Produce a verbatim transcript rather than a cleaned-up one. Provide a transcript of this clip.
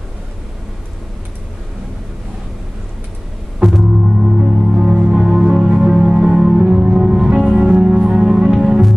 (no speech)